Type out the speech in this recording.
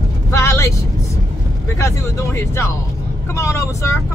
Violations. Because he was doing his job. Come on over, sir.